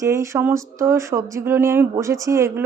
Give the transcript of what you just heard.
যেই সমস্ত সবজিগুলো নিয়ে আমি বসেছি এগুলো।